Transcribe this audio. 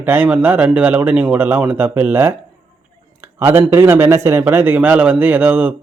Time இருந்தால் 2 வேளை கூட நீங்கள் விடலாம், ஒன்றும் தப்பு இல்லை. அதன் பிறகு நம்ம என்ன செய்யணும், இதுக்கு மேலே வந்து ஏதாவது.